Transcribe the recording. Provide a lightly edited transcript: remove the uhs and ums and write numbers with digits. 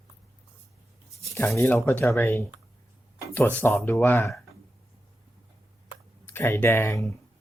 จากนี้เราก็จะไป ตรวจสอบดูว่า ไข่แดง